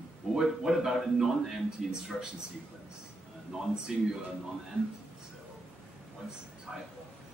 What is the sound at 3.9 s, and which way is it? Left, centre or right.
Speech, centre.